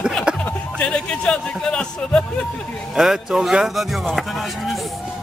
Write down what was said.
Teneke çalacaklar az sonra. Evet Tolga. Burada diyorum ama.